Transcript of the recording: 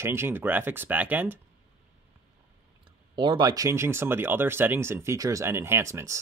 Changing the graphics backend, or by changing some of the other settings and features and enhancements.